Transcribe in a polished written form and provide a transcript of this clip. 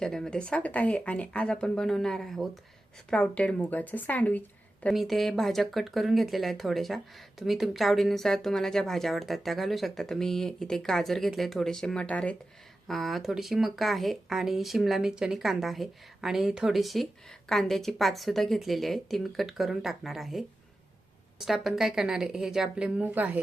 चॅनलमध्ये स्वागत आहे आणि आज आपण बनवणार आहोत स्प्राउटेड मुगाचं सँडविच. तर मी ते भाज्या कट करून घेतलेल्या आहेत थोड्याशा. तुम्ही तुमच्या आवडीनुसार तुम्हाला ज्या भाज्या आवडतात त्या घालू शकता. तर मी इथे गाजर घेतले, थोडेसे मटार आहेत, थोडीशी मका आहे आणि शिमला मिरची आणि कांदा आहे आणि थोडीशी कांद्याची पातसुद्धा घेतलेली आहे, ती मी कट करून टाकणार आहे. फर्स्ट आपण काय करणार आहे, हे जे आपले मूग आहे.